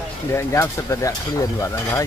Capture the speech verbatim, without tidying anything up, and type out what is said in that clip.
អ្នកញ៉ាំសិតតែអ្នកឃ្លានបាទហើយ។